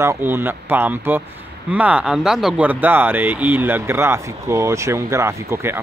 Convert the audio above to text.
Un pump, ma andando a guardare il grafico, c'è un grafico che